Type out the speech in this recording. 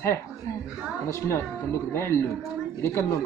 صحيحه. أنا شفنا كندوك دابا على اللون، إذا كان اللون.